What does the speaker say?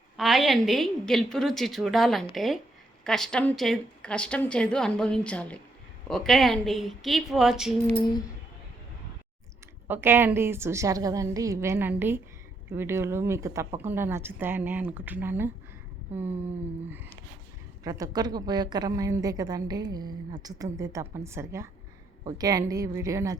Hi అండి. గెలుపు రుచి చూడాలంటే కష్టం చేదు అనుభవించాలి. ఓకే అండి, keep watching. Okay అండి, చూశారు కదండి, ఇవేనండి వీడియోలు. మీకు తప్పకుండా నచ్చుతాయని అనుకుంటున్నాను. ప్రతి ఒక్కరికి ఉపయోగకరమైనదే కదండి, నచ్చుతుంది తప్పనిసరిగా. ఓకే అండి, వీడియో.